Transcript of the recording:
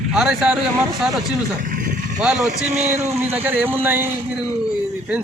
RI sir, MRO sir వచ్చిండ్రు sir. వాళ్ళు వచ్చి మీరు మీ దగ్గర ఏమున్నాయి, మీరు ఇది.